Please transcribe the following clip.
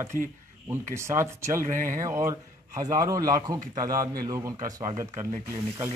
साथी उनके साथ चल रहे हैं और हजारों लाखों की तादाद में लोग उनका स्वागत करने के लिए निकल।